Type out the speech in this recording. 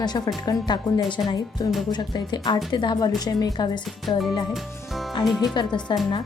अशा फटकन टाकून द्यायच्या नाहीत. तुम्ही बघू शकता, इथे 8 ते 10 बालुशाही मी एका वेळेस इथे तळलेल्या आहेत. आणि हे करत असताना.